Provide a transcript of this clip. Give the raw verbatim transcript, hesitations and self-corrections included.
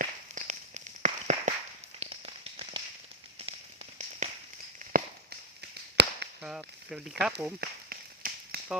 ครับ สวัสดีครับผม ก็